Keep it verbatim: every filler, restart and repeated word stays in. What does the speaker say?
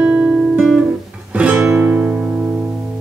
(no speech)